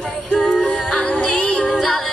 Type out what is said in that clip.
I need a dollar.